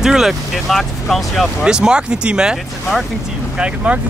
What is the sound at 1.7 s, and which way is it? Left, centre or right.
Speech, centre.